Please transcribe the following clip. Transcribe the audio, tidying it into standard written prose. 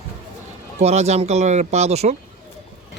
কড়া জাম কালারের পা দর্শক।